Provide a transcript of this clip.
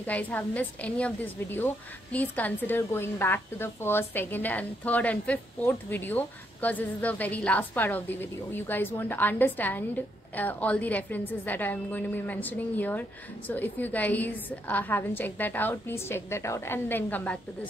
You guys have missed any of this video, please consider going back to the first, second and third and fifth, fourth video, because this is the very last part of the video. You guys won't understand all the references that I am going to be mentioning here. So if you guys haven't checked that out, please check that out and then come back to this.